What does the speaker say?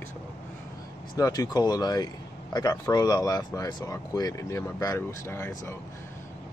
So it's not too cold tonight. I got froze out last night, so I quit, and then my battery was dying, so.